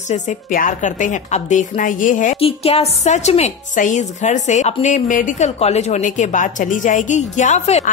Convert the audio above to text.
से प्यार करते हैं। अब देखना ये है कि क्या सच में सई इस घर से अपने मेडिकल कॉलेज होने के बाद चली जाएगी या फिर।